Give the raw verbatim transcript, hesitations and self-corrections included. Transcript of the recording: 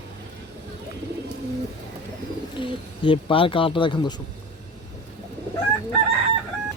যে পায়ের কালারটা দেখেন দর্শক।